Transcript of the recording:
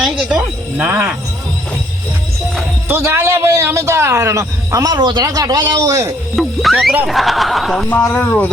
નહીં કીધું? ના. તું જા લે ભાઈ, અમે તો અમાર રોજડા કાઢવા જવું હે ક્ષેત્રમાં. તમારે રોજ.